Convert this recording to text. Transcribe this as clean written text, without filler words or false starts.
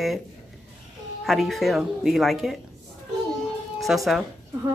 How do you feel? Do you like it? So-so?